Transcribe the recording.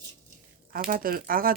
아가들.